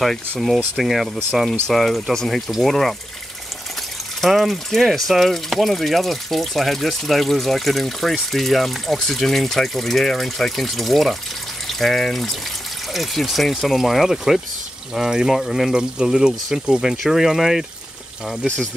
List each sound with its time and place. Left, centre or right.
0.0 s speech: centre
4.2 s speech: centre
15.7 s speech: centre